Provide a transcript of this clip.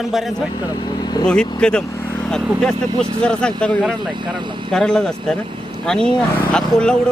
बऱ्याच रोहित कदम. कुठे असते पोस्ट जरा सांगता का? कराडलाच असतं ना. आणि हा कोल्हा.